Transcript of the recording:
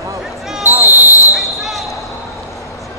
Out. He's out.